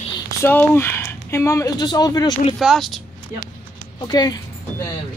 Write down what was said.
So, hey Mom, is this elevator really fast? Yep. Okay. Very.